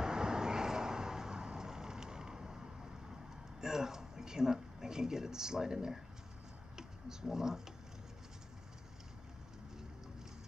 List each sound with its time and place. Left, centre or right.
0.0 s vehicle: centre
3.6 s speech: centre